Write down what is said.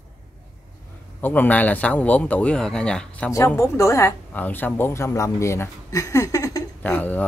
Út năm nay là 64 tuổi rồi cả nhà. 64 tuổi hả? Ờ, 64 65 gì nè. Trời ơi.